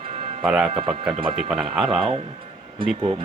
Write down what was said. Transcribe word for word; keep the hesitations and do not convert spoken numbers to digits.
Para kapag ka dumating pa ng araw, hindi po.